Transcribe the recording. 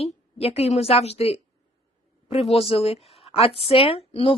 Який ми завжди привозили, а це новий.